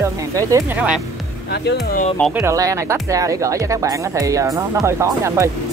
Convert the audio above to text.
Đơn hàng kế tiếp nha các bạn. Chứ một cái rờ le này tách ra để gửi cho các bạn thì nó hơi khó nha anh Phi.